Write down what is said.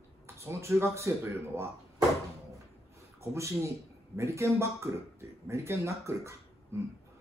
その中学生というのは、拳にメリケンバックルっていう、メリケンナックルか、うん。